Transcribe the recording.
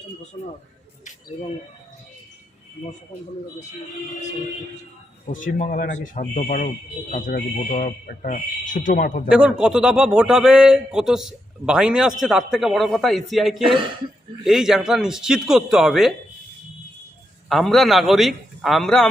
ঘোষণা হবে এবং 900 কোম্পানিরও বেশি। পশ্চিমবাংলায় নাকি 7 দফারও কাছাকাছি ভোট হওয়ার একটা সূত্র মারফত জানা যাচ্ছে। দেখুন, কত দফা ভোট হবে, কত বাহিনী আসছে, তার থেকে বড় কথা ইসিআইকে এই জায়গাটা নিশ্চিত করতে হবে। আমরা নাগরিক, আমরা।